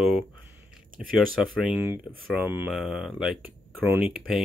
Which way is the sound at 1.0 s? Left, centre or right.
Centre.